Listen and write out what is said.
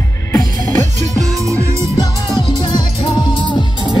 এসে তুমি দাও দেখা।